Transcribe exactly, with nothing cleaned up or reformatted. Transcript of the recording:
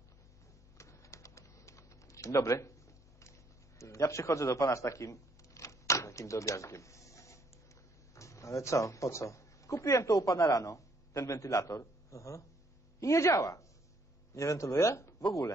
Dzień dobry. Ja przychodzę do pana z takim, takim drobiazgiem. Ale co? Po co? Kupiłem to u pana rano, ten wentylator. Aha. I nie działa. Nie wentyluje? W ogóle.